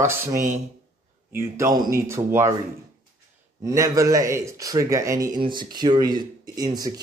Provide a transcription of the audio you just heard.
Trust me, you don't need to worry. Never let it trigger any insecurities.